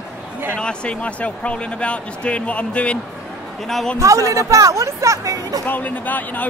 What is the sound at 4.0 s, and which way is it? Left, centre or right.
Speech, right.